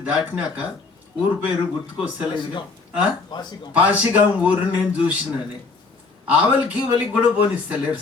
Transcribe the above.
దాటినాక ఊరు పేరు గుర్తుకొస్తలేదు, పాసిగాం ఊరు నేను చూసినానే. ఆవలికి వలికి కూడా పోనిస్తలేరు.